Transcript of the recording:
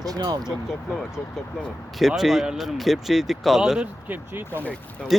İçine alacağım. Çok toplama, çok toplama. Kepçeyi, Ayarlarım var. kepçeyi dik kaldır. Kaldır kepçeyi, tamam. Peki, tamam.